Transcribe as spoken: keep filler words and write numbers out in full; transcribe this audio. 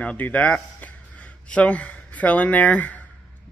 I'll do that. So, fell in there.